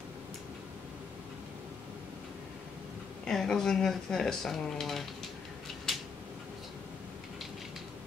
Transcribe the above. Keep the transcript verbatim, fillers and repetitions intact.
Yeah, it goes in like this. I don't know why.